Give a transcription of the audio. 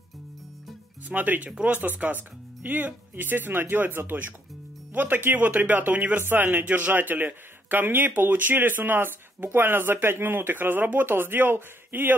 Смотрите, просто сказка. И, естественно, делать заточку. Вот такие вот, ребята, универсальные держатели камней получились у нас. Буквально за 5 минут их разработал, сделал. И я